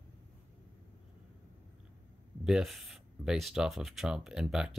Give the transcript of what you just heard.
Biff, based off of Trump and Back to